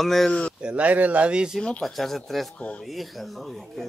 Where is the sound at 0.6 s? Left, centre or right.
Centre.